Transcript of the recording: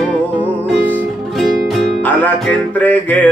A la que entregué.